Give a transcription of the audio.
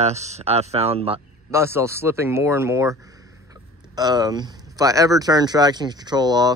I found myself slipping more and more. If I ever turn traction control off,